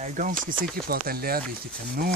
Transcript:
Jeg er ganske sikker på at den leder ikke til noe.